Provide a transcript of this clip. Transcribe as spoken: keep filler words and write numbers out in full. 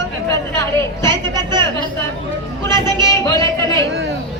पिंपळाचं झाड आहे. जायचं कसं? कसं? कुणा संगे? बोलायचं नाही.